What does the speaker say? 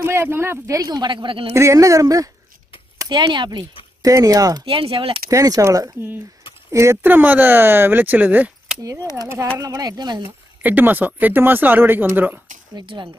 அப்படின்னா தெரிக்கும் படக்கு படக்குன்னு. இது என்ன கரும்பு? தேனி ஆப்பிளி. தேனியா? தேனி செவலை. தேனி செவலை. இது எத்தனை மாத விளைச்சல் இது? இது நல்லா சாதாரண போனால் 8 மாதம் தான். 8 மாதம். 8 மாதத்துல அறுவடைக்கு வந்துடும். வெட்டுவாங்க.